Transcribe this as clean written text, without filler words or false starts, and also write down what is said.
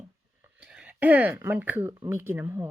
มันคือมีกลิ่นน้ำหอม